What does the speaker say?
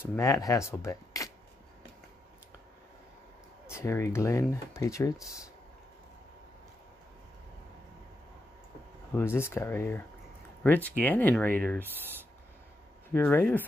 Matt Hasselbeck. Terry Glenn, Patriots. Who is this guy right here? Rich Gannon, Raiders. If you're a Raider